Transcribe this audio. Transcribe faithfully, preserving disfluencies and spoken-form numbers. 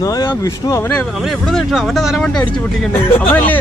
ആ വിഷ്ണു അവനെ അവനെ എവിടെ നിന്നിട്ടാ അവന്റെ തലമണ്ട അടിച്ചു പൊട്ടിക്കണ്ടേ? അവനല്ലേ.